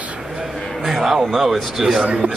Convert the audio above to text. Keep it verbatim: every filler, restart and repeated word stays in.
Man, I don't know. It's just Yeah, I mean,